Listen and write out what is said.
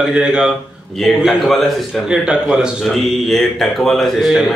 लग जाएगा। ये टक वाला सिस्टम है। ये टक वाला सिस्टम। जी, ये टक वाला सिस्टम है।